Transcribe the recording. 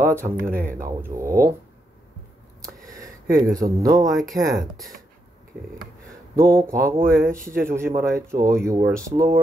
작년에 나오죠. 오케이, 그래서 no, I can't. 오케이. 너 과거에 시제 조심하라 했죠. You were slower.